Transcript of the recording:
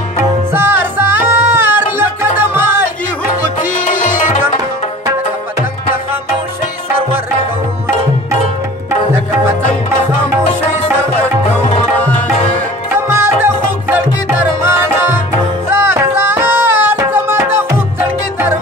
زار زار لکه د مالګې اوبه کېږم، لکه پتنګ په خاموشۍ سر ورکوم، لکه پتنګ په خاموشۍ سر ورکوم. زما د خوږ زړګي درمانه، زار زار زما د خوږ زړګي.